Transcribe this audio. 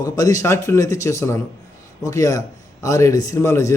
ఒక 10 short film అయితే చేస్తున్నాను. ఒక 6-7 సినిమాలు.